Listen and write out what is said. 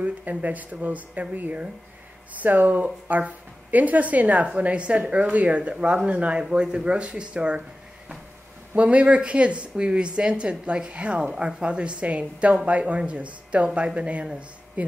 Fruit and vegetables every year. So interesting enough, when I said earlier that Robin and I avoid the grocery store, when we were kids, we resented like hell our father saying, don't buy oranges, don't buy bananas.